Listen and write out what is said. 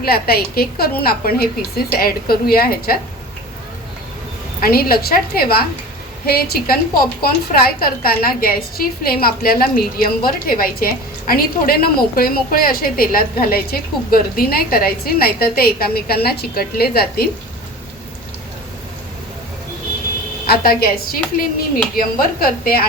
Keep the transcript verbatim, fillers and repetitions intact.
आता एक एक करून आपण हे पीसेस ॲड करूया ह्याच्यात. आणि लक्षात ठेवा, हे chicken popcorn fry करताना गॅसची फ्लेम आपल्याला मीडियमवर ठेवायची आहे आणि थोडे ना मोकळे मोकळे असे तेलात घालायचे, खूप गर्दी नाही करायची, नाहीतर ते एकामेकांना चिकटले जातील. आता गॅसची फ्लेम मी मीडियमवर करते.